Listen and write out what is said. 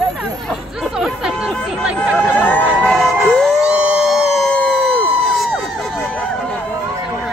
Just so excited to see like.